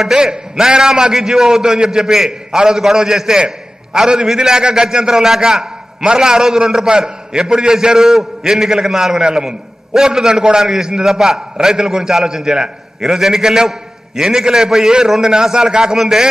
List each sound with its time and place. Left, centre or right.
0.0 s a man's voice: centre